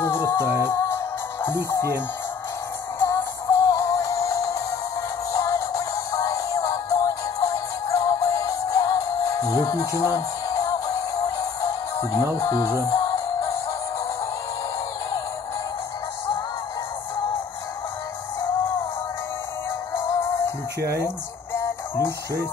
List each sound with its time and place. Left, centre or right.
0.0 s music: left
3.1 s music: left
20.1 s music: left